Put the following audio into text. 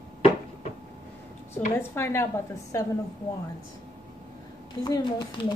So let's find out about the Seven of Wands. Please give me more information.